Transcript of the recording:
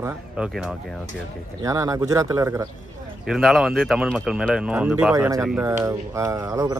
ஓகேண்ணா, okay okay okay. ஏன்னா நான் குஜராத்தில் இருக்கிறேன். இருந்தாலும் வந்து தமிழ் மக்கள் மேலே இன்னும் வந்து கண்டிப்பாக எனக்கு அந்த அளவு.